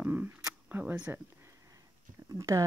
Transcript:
What was it? The